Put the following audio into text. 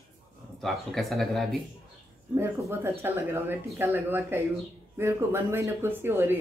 तो आपको कैसा लग रहा है अभी? मेरे को बहुत अच्छा लग रहा है, मैं टीका लगवा के आई हूँ, मेरे को मन में ही खुशी हो रही है।